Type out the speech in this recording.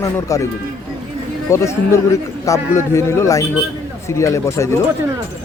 বানানোর কারিগরি, কত সুন্দর করে কাপগুলো ধুয়ে নিল, লাইন সিরিয়ালে বসাই দিল।